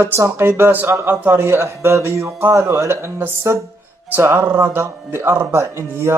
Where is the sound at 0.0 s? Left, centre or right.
Right.